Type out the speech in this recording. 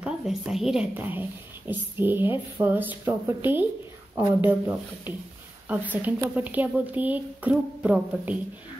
का वैसा ही रहता है। इसलिए है first property, order property. अब सेकंड प्रॉपर्टी क्या बोलती है? Group property.